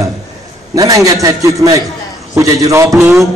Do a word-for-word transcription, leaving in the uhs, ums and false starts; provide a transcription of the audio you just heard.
Nem engedhetjük meg, hogy egy rabló.